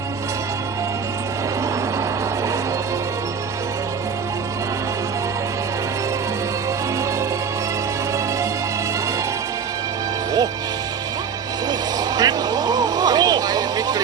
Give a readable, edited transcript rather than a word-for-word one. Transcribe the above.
โอ้ กลิ่นโอ้